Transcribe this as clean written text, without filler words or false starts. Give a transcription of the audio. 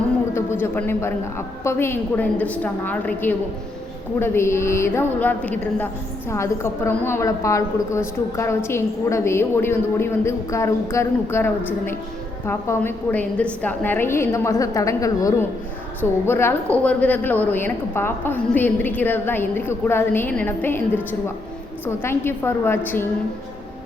முகூர்த்த பூஜை பண்ணேன் பாருங்கள், அப்போவே என் கூட எந்திரிச்சிட்டா. 4:30க்கேவும் கூடவே தான் உலாத்திக்கிட்டு இருந்தா. ஸோ அதுக்கப்புறமும் அவளை பால் கொடுக்க வச்சுட்டு உட்கார வச்சு என் கூடவே ஓடி வந்து ஓடி வந்து உட்காரு உட்காருன்னு உட்கார வச்சுருந்தேன். பாப்பாவுமே கூட எந்திரிச்சிட்டா. நிறைய இந்த மாதிரி தான் தடங்கள் வரும். ஸோ ஒவ்வொரு ஆளுக்கும் ஒவ்வொரு விதத்தில் வரும். எனக்கு பாப்பா வந்து எந்திரிக்கிறது தான், எந்திரிக்கக்கூடாதுன்னே நினப்பேன், எந்திரிச்சிருவா. So thank you for வாட்சிங்.